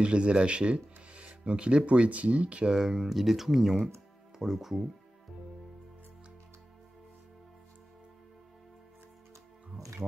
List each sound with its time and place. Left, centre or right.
0.0 s speech: right
2.7 s speech: centre